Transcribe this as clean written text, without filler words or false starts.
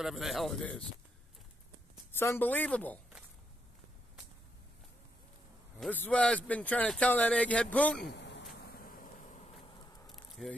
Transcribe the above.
Whatever the hell it is. It's unbelievable. This is what I've been trying to tell that egghead Putin.